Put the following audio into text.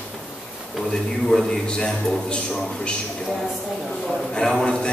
Lord, that you are the example of the strong Christian, God. And I want to thank